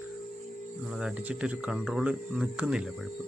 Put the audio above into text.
നമ്മളത് അടിച്ചിട്ടൊരു കൺട്രോള് നിൽക്കുന്നില്ല പഴുപ്പ്.